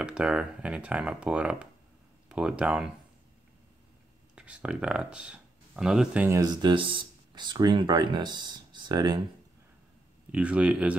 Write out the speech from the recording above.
Up there anytime I pull it up, pull it down, just like that. Another thing is this screen brightness setting usually isn't.